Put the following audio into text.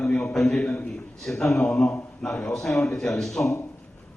మేము పనిచేయడానికి సిద్ధంగా ఉన్నాం. నాకు వ్యవసాయం అంటే చాలా ఇష్టం.